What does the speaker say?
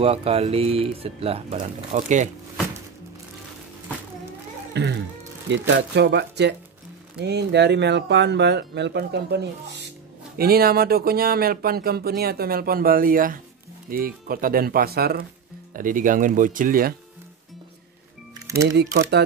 Dua kali setelah barang. Oke. Kita coba cek. Ini dari Melpan Company. Ini nama tokonya Melpan Company atau Melpan Bali ya. Di Kota Denpasar. Tadi digangguin bocil ya. Ini di Kota